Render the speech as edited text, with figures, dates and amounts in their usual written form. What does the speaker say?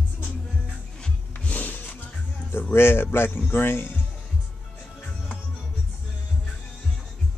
The red, black, and green.